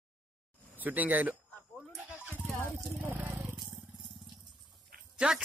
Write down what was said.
Shooting घ्यायलो.